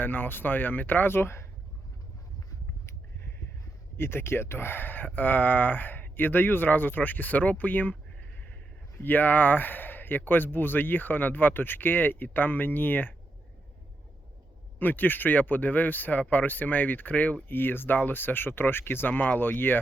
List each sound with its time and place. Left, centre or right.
0.0 s speech: left
3.9 s speech: left
9.0 s speech: left
14.8 s speech: left